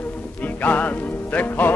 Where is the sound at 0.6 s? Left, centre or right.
Left.